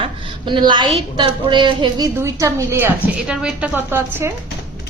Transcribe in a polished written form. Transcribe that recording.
মানে লাইট তারপরে হেভি দুইটা মিলে আছে। এটার ওয়েটটা কত আছে?